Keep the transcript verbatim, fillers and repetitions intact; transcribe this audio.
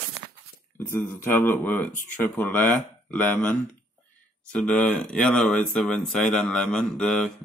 This is a tablet with its triple layer, lemon. So the yellow is the rinse aid and lemon. The